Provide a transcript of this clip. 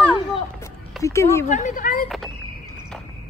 Wie ken Hibo?